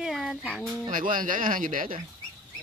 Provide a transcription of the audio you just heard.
Thằng Cái này của anh giải hai vịt đẻ trời.